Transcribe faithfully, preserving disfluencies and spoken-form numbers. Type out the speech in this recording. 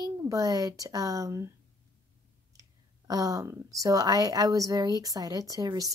But um, um, so I, I was very excited to receive.